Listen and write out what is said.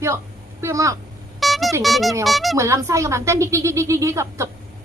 ปรี้ยวเปรี้ยวมาก คือติ่งกระดิ่งแมว เหมือนลำไส้กำลังเต้นดิกดิกดิกดิกดิกดิกกับ